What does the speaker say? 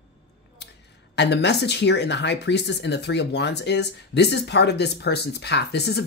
And the message here in the High Priestess and the Three of Wands is, this is part of this person's path. This is a